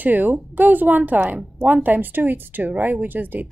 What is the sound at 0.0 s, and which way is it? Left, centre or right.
Speech, right.